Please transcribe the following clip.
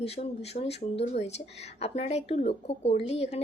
ভীষণ ভীষণই সুন্দর হয়েছে। আপনারা একটু লক্ষ্য করলেই এখানে।